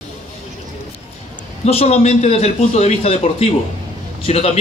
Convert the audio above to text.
No solamente desde el punto de vista deportivo, sino también.